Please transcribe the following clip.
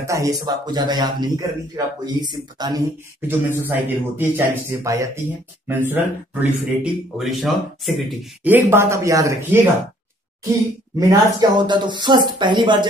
है। ये सब आपको ज्यादा याद नहीं करनी, फिर आपको यही सिर्फ पता नहीं है कि जो मेंस्ट्रुअल साइकिल होती है 4 स्टेज पाई जाती है, menstrual, proliferative, ovulation और सेक्रेटिव। एक बात आप याद रखिएगा कि मेनार्च क्या होता है, तो फर्स्ट पहली बार।